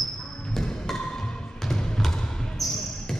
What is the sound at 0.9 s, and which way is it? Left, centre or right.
Music, centre.